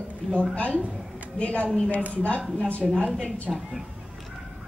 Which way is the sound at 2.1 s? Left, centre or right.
Left.